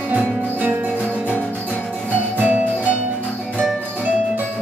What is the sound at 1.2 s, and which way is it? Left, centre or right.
Music, left.